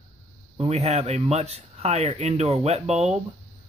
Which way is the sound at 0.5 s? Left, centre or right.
Right.